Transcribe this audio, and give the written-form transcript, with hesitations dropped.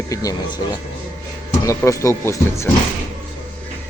Підніметься, да? Воно просто опуститься.